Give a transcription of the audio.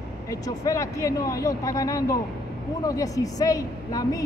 El chofer aquí en Nueva York está ganando 1.16 la milla.